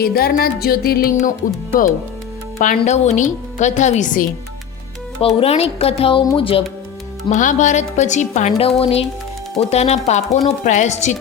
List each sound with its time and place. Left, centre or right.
0.0 s a woman's voice: left
2.6 s speech: left